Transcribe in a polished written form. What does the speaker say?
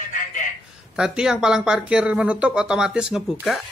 Tadi yang palang parkir menutup otomatis ngebuka.